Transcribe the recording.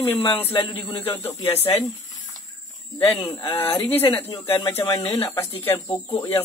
Memang selalu digunakan untuk perhiasan. Dan hari ini saya nak tunjukkan macam mana nak pastikan pokok yang